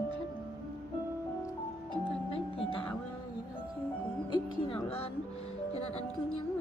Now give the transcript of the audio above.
Khách. Cái fanpage thì tạo ra vậy thôi chứ cũng ít khi nào lên, cho nên anh cứ nhắn.